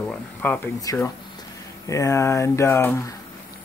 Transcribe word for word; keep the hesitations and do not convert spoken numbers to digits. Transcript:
One popping through. And um,